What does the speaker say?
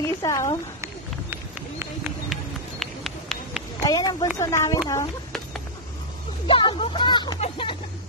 Isa, oh. Ayan ang bunso namin, oh. Gago ka!